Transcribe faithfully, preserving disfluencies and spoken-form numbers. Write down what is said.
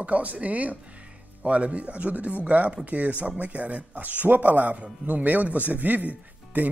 Tocar o sininho. Olha, me ajuda a divulgar, porque sabe como é que é, né? A sua palavra, no meio onde você vive, tem